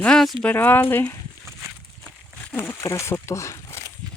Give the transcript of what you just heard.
Назбирали. О, красоту.